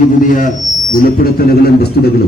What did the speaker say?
പുതിയ വെളിപ്പെടുത്തലുകളും വസ്തുതകളും.